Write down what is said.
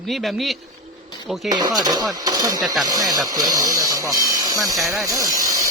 นี้แบบนี้ โอเคพ่อเดี๋ยวพ่อเพิ่นจะจัดให้แบบสวยหรูเลยผมบอกมั่นใจได้เด้อ